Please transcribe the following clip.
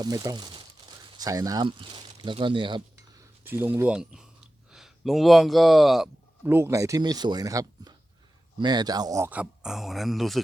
ไม่ต้อง ใส่น้ำแล้วก็เนี่ยครับ ที่ร่วงๆร่วงๆก็ลูกไหนที่ไม่สวยนะครับ แม่จะเอาออกครับเอานั้นรู้สึก